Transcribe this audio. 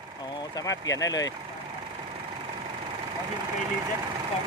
อ๋อ สามารถเปลี่ยนได้เลย บางทีมันไป reset กอง